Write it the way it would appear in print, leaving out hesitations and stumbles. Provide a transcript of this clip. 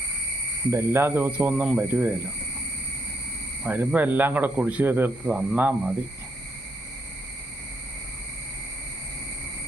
എല്ലാ ദിവസമൊന്നും വരുകയില്ല. വരുമ്പോൾ എല്ലാം കൂടെ കുടിശ്ശിക തീർത്ത് തന്നാൽ മതി.